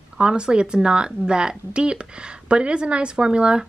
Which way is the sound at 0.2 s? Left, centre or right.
Centre.